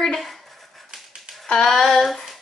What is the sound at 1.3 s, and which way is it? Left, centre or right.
Music, right.